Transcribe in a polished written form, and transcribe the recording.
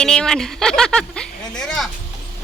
నేనేమన్నా. లేరా?